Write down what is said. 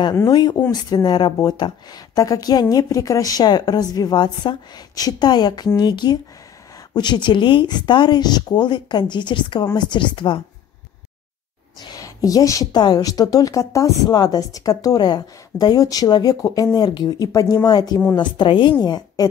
Но и умственная работа, так как я не прекращаю развиваться, читая книги учителей старой школы кондитерского мастерства. Я считаю, что только та сладость, которая дает человеку энергию и поднимает ему настроение,